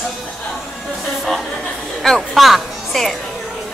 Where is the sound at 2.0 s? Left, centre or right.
Centre.